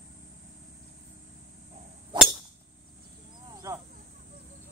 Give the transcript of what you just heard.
Shot.